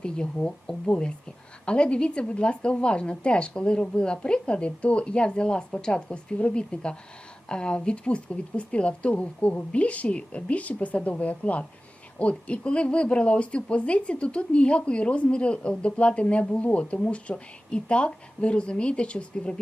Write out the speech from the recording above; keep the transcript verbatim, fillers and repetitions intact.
Його обов'язки. Але дивіться, будь ласка, уважно, теж, коли робила приклади, то я взяла спочатку співробітника відпустку, відпустила в того, в кого більший, більший посадовий оклад. От, і коли вибрала ось цю позицію, то тут ніякої розміру доплати не було, тому що і так ви розумієте, що співробітник